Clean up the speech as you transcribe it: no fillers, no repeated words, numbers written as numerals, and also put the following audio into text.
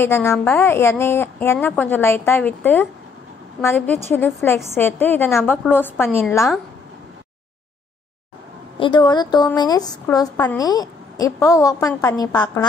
இதை நம்ம எண்ணெய் கொஞ்சம் லைட்டாக விட்டு மறுபடியும் சில்லி ஃப்ளேக்ஸ் சேர்த்து இதை நம்ம க்ளோஸ் பண்ணிடலாம். இது ஒரு 2 மினிட்ஸ் க்ளோஸ் பண்ணி இப்போது ஓப்பன் பண்ணி பார்க்கலாம்.